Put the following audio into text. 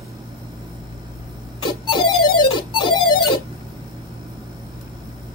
(no speech)